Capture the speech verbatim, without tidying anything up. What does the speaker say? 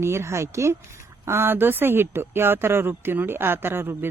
ನೀರು ಹಾಕಿ ದೋಸೆ ಹಿಟ್ಟು ಯಾವ ಥರ ರುಬ್ತೀವಿ ನೋಡಿ, ಆ ಥರ ರುಬ್ಬಿದ್ರೆ.